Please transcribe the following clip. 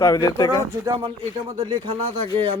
তাবিদের থেকে। যদি আমার এটার মধ্যে লেখা না থাকে।